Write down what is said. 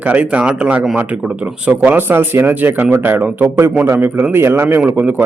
கரைத்து ஆற்றலாக மாற்றி கொடுத்துரும். ஸோ கொலஸ்ட்ரால்ஸ் எனர்ஜியை கன்வெர்ட் ஆகிடும். தொப்பை போன்ற அமைப்பிலிருந்து எல்லாமே உங்களுக்கு வந்து